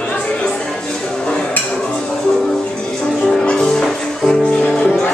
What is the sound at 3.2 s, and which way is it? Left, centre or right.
Music, centre.